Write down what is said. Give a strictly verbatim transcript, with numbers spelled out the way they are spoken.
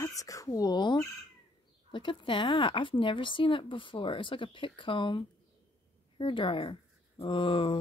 That's cool. Look at that. I've never seen that before. It's like a pick comb hair dryer. Oh.